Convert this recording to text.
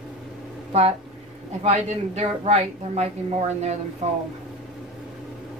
But if I didn't do it right, there might be more in there than foam.